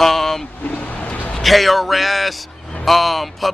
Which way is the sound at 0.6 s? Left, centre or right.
Left.